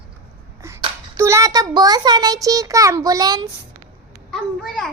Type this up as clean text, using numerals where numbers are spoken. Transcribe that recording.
तुला आता बस आणायची का ॲम्ब्युलन्स? ॲम्ब्युलन्स.